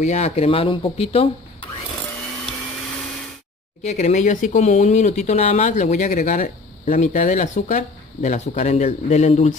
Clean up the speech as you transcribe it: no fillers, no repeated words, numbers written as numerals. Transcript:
Voy a cremar un poquito. Aquí cremé yo así como un minutito nada más. Le voy a agregar la mitad del azúcar, del endulzante.